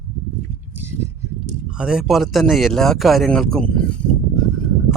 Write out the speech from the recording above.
അതേപോലെ തന്നെ എല്ലാ കാര്യങ്ങൾക്കും.